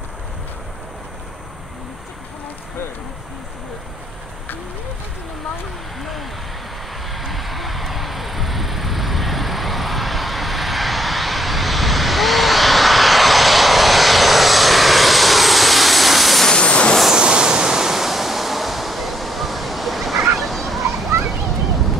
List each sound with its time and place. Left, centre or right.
5.9 s speech: centre
7.1 s vehicle: centre
16.4 s vehicle: centre
17.1 s waves: centre
20.3 s a sound: centre